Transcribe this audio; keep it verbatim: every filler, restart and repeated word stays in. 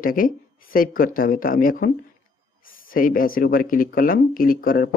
এটাকে সেভ করতে হবে। তো আমি এখন সেভ অ্যাসের উপর ক্লিক করলাম। ক্লিক করার পর।